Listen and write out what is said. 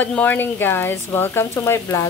Good morning, guys! Welcome to my vlog.